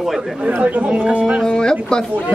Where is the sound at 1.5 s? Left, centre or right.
Centre.